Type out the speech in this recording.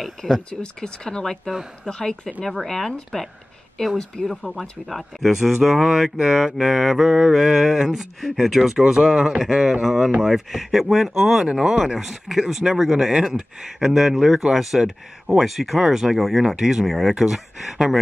It was kind of like the hike that never ends, but it was beautiful once we got there. This is the hike that never ends. It just goes on and on, life. It went on and on. It was like it was never going to end. And then Learclass said, oh, I see cars. And I go, you're not teasing me, are you? Because I'm ready.